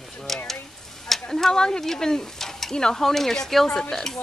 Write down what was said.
And how long have you been, honing your skills at this?